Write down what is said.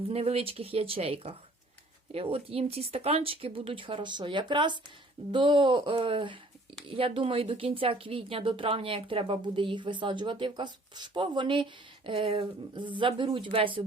В невеличких ячейках. І от їм ці стаканчики будуть хорошо. Якраз я думаю, до кінця квітня, до травня, як треба буде їх висаджувати в кашпо, вони заберуть весь.